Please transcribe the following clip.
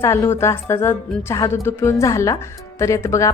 चालू होतं. आस्ताचा चहा दूध पिऊन झाला. तरी आता बघा.